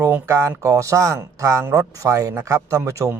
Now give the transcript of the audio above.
ครงการก่อสร้างทางรถไฟนะครับท่านผู้ชม